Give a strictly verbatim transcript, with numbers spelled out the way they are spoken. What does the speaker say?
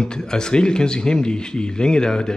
Und als Regel können Sie sich nehmen, die, die Länge der, der